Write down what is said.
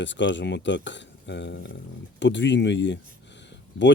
Скажімо так, подвійної.